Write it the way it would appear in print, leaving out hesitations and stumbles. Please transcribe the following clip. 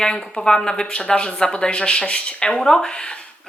Ja ją kupowałam na wyprzedaży za bodajże 6 euro.